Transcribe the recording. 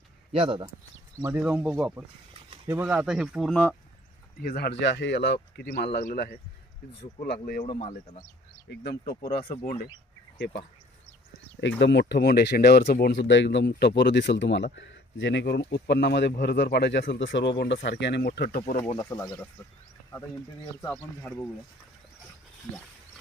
या दादा, मध्ये जाऊन बघू आपण. हे बघा, आता हे पूर्ण हे झाड जे आहे याला किती माल लागलेला आहे. हे झुकू लागलं एवढं माल आहे त्याला. एकदम टपोरं असं बोंड आहे. हे पहा, एकदम मोठं बोंड आहे. शेंड्यावरचं बोंडसुद्धा एकदम टपोरं दिसेल तुम्हाला. जेणेकरून उत्पन्नामध्ये भर जर पाडायची असेल तर सर्व बोंड सारखे आणि मोठं टपोरं बोंड असं लागत असतं. आता इंटिरियरचं आपण झाड बघूया. या.